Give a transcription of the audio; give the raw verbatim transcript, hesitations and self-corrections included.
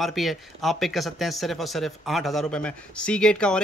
R P है, आप pick कर सकते हैं सिर्फ और सिर्फ आठ हज़ार रुपये में। सी गेट का और।